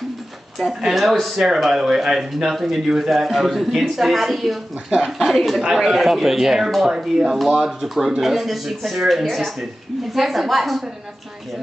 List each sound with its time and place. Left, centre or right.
0.6 s speech: centre